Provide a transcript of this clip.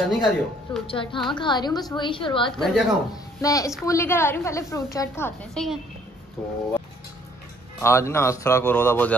नहीं खा रही हो? फ्रूट चाट हाँ खा रही हूँ, बस वही शुरुआत। मैं क्या खाऊं? मैं स्पून लेकर आ रही हूँ, पहले फ्रूट चाट खाते हैं, सही है। तो आज ना असरा को रोज़ा बहुत।